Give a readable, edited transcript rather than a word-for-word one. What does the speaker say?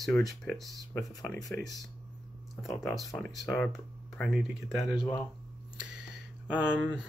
Sewage pits with a funny face. I thought that was funny, so I probably need to get that as well.